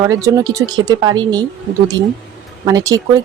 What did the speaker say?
জ্বরের জন্য কিছু খেতে পারিনি দুদিন, মানে ঠিক করে।